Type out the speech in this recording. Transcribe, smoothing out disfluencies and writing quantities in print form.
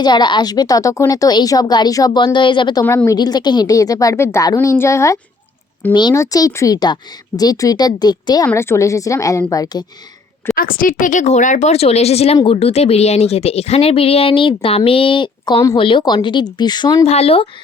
যারা আসবে ততক্ষণে তো এই সব গাড়ি সব বন্ধ হয়ে যাবে, তোমরা মিডিল থেকে হেঁটে যেতে পারবে, দারুণ এনজয় হয়। মেন হচ্ছে এই ট্রিটা, যেই ট্রিটা দেখতে আমরা চলে এসেছিলাম অ্যালেন পার্কে। পার্ক স্ট্রিট থেকে ঘোরার পর চলে এসেছিলাম গুড্ডুতে বিরিয়ানি খেতে। এখানের বিরিয়ানি দামে কম হলেও কোয়ান্টিটি ভীষণ ভালো।